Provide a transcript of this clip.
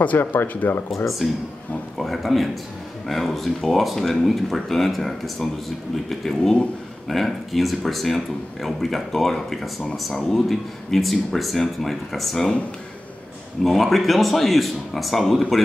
Fazer a parte dela, correto? Sim, corretamente. Né? Os impostos é muito importante, a questão do IPTU, né? 15% é obrigatório a aplicação na saúde, 25% na educação. Não aplicamos só isso. Na saúde, por